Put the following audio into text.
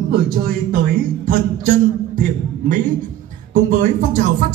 Người chơi tới thần chân thiện mỹ cùng với phong trào phát.